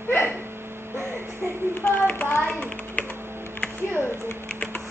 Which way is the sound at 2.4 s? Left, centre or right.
Left.